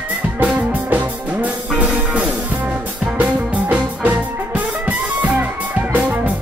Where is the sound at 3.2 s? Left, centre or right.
Right.